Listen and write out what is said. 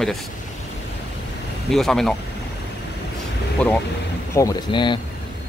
です。見納めのこのホームですね。